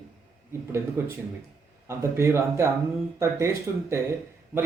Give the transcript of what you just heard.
ఇప్పుడు ఎందుకు వచ్చింది అంత పేరు? అంత టేస్ట్ ఉంటే మరి.